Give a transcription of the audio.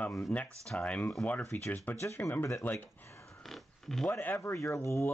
next time, water features. But just remember that, like, whatever your